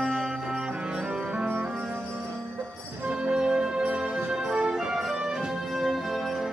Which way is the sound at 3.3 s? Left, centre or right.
Centre.